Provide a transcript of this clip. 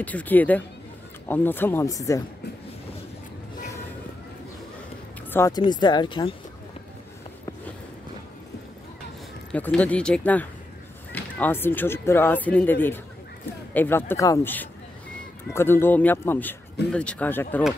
Türkiye'de anlatamam size. Saatimiz de erken. Yakında diyecekler Asin çocukları Asin'in de değil. Evlatlık almış. Bu kadın doğum yapmamış. Bunu da çıkaracaklar ortaya.